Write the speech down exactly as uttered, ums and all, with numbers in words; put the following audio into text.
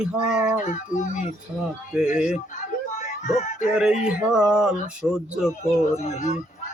হাল তুমি থাকতে, ভক্তের এই হাল সহ্য করি।